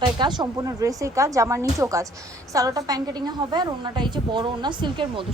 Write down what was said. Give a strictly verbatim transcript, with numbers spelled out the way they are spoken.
কাজ, সম্পূর্ণ ড্রেসের কাজ, জামার নিচেও কাজ। সালোয়ারটা প্যান কাটিং এ হবে আর ওড়নাটা এই যে বড় ওড়না সিল্কের মধ্যে।